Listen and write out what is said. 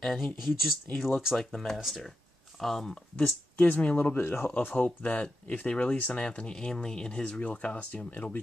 And he looks like the Master. This gives me a little bit of hope that if they release an Anthony Ainley in his real costume, it'll be